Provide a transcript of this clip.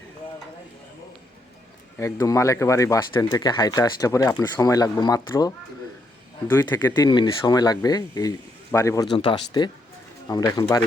একদম মালিকাবাড়ি bus stand থেকে হাইটা আসলে পরে আপনার সময় লাগবে মাত্র 2 থেকে 3 মিনিট সময় লাগবে এই বাড়ি পর্যন্ত আসতে। আমরা এখন বাড়ি।